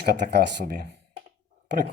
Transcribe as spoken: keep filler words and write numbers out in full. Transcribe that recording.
Така собі. Прикольно.